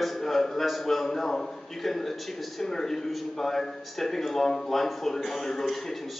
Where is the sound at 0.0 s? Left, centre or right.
Centre.